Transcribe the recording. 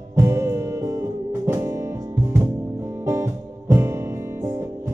(no speech)